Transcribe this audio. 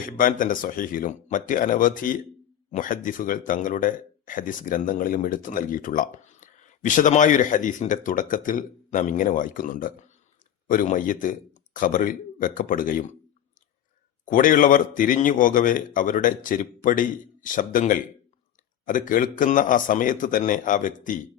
ഹിബ്ബാൻ തന്റെ സ്വഹീഹിലും മറ്റ് അനവധി മുഹദ്ദിസുകൾ തങ്ങളുടെ ഹദീസ് ഗ്രന്ഥങ്ങളിലും എടുത്തു നൽകിയിട്ടുള്ള വിശദമായൊരു ഹദീസിന്റെ തുടക്കത്തിൽ നാം ഇങ്ങനെ വായിക്കുന്നുണ്ട്: ഒരു മയ്യത്ത് ഖബറിൽ വെക്കപ്പെടുകയും കൂടെയുള്ളവർ തിരിഞ്ഞു പോകവേ അവരുടെ ചെരുപ്പടി ശബ്ദങ്ങൾ അത് കേൾക്കുന്ന ആ സമയത്ത് തന്നെ ആ വ്യക്തി